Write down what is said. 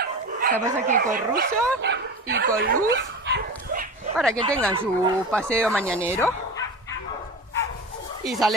Estamos aquí con Ruso y con Luz para que tengan su paseo mañanero. Y sale.